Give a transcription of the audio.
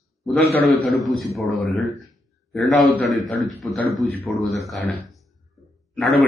முதல் தடவை தடுப்பூசி போடுபவர்கள் இரண்டாவது தடவை தடுப்பூசி போடுவதற்கான நடவடிக்கை.